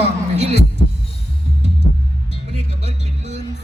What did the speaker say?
นี่เลย มันนี่ก็เบิดเป็นหมื่น